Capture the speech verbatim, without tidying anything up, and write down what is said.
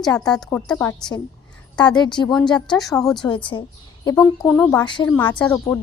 যাতায়াত করতে পারছেন। তাদের জীবনযাত্রা সহজ হয়েছে এবং কোনো বাঁশের মাচার ওপর।